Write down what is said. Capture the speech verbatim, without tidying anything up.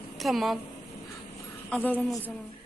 Tamam. Alalım o zaman.